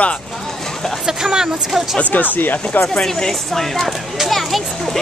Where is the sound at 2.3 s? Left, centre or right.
Left.